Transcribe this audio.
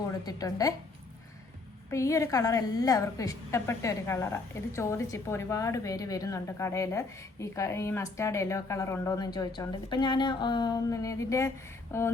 കൊടുത്തിട്ടുണ്ട്. അപ്പോൾ ഈ ഒരു കളർ എല്ലാവർക്കും ഇഷ്ടപ്പെട്ട ഒരു കളറാണ്. ഇത് ചോദിച്ചിപ്പോൾ ഒരുപാട് പേര് വരുന്നുണ്ട് കടയിൽ, ഈ mustard yellow colour ഉണ്ടോയെന്ന് ചോദിച്ചുകൊണ്ട്. ഇപ്പം ഞാൻ പിന്നെ ഇതിന്റെ